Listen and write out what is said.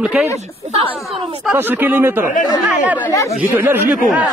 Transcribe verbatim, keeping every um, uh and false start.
كاين ستة عشر كيلومتر جيتوا على رجليكم.